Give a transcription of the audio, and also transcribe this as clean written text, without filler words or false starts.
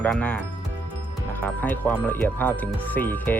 ด้านหน้า นะครับ ให้ความละเอียดภาพถึง 4K